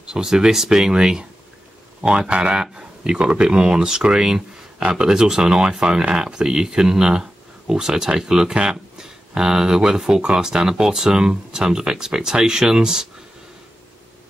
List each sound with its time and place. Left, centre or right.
0.1 s speech: centre